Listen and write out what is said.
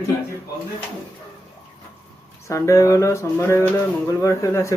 Sunday হয়ে গেলো, সোমবার হয়ে গেলো, মঙ্গলবার হয়ে গেলো, আজকে।